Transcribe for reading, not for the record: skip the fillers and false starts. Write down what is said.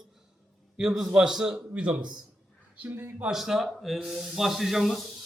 Yıldız başlı vidamız. Şimdi ilk başta başlayacağımız.